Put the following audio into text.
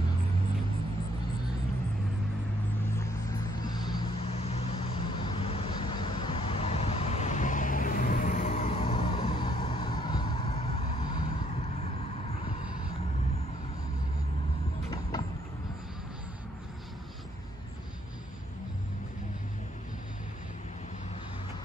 (no speech)